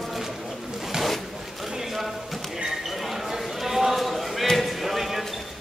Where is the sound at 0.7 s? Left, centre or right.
Centre.